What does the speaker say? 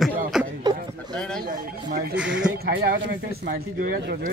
સ્માઇલથી જોઈ ખાઈ આવે તમે સ્માઇલથી જોયા.